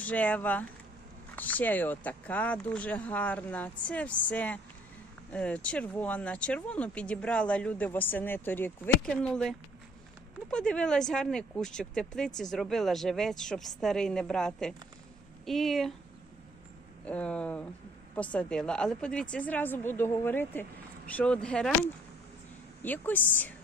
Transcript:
Рожева, ще й отака дуже гарна. Це все червона. Червону підібрала, люди восени торік викинули. Ну, подивилась, гарний кущик в теплиці, зробила живець, щоб старий не брати. І посадила. Але подивіться, зразу буду говорити, що от герань якось.